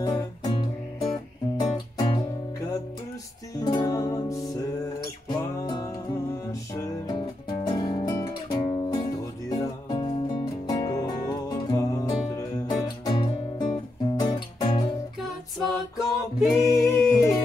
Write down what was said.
Kad prsti nam se plaše dodira kod vatre. Kad svako pije.